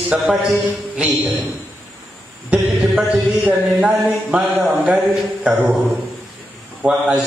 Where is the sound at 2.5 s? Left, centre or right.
Centre.